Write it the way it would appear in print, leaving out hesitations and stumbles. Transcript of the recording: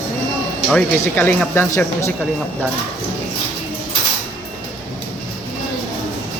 Okay, kay si Kalingap Dan, share niyo si Kalingap Dan.